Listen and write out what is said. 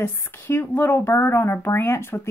This cute little bird on a branch with